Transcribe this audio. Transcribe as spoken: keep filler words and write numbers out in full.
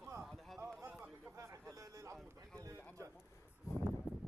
على هذه الأراضي اللي عند العمود، عند الرجال.